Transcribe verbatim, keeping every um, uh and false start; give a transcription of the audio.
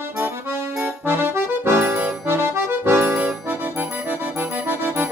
(no speech)